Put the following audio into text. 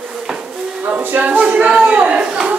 No usiądźcie na chwilę.